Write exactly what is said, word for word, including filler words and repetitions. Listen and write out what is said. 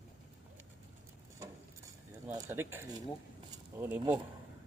Yan mga sadik. Nimo. Oh, nimo.